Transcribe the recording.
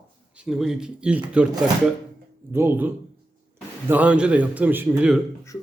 Şimdi bu ilk 4 dakika doldu. Daha önce de yaptığım için biliyorum. Şu